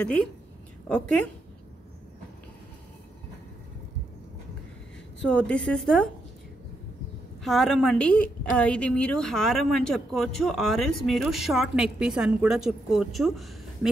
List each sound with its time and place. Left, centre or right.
0.0 s a woman's voice: centre
5.3 s a woman's voice: centre
7.4 s a woman's voice: centre